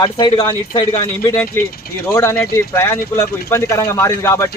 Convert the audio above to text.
అటు సైడ్ కానీ ఇటు సైడ్ కానీ ఇమీడియట్లీ ఈ రోడ్ అనేది ప్రయాణికులకు ఇబ్బందికరంగా మారింది కాబట్టి.